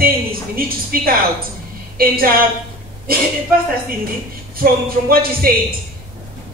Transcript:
Saying is we need to speak out. And Pastor Cindy, from what you said,